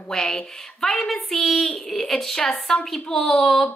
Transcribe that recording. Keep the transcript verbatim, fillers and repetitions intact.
Way. Vitamin C, it's just some people